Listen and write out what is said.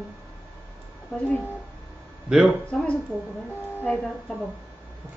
Pode vir. Deu? Só mais um pouco, vai. Aí tá bom.